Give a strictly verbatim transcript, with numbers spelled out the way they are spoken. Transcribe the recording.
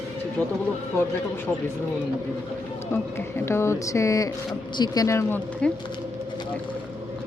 যতগুলো ফ্রক দেখাবো সব রিজনেবলের মধ্যে। ওকে, এটা হচ্ছে চিকেনের মধ্যে।